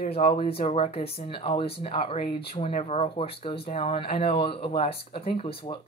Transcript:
There's always a ruckus and always an outrage whenever a horse goes down. I know last, I think it was what,